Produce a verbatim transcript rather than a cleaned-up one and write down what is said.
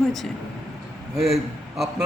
হয়েছে? হ্যাঁ, আপনার।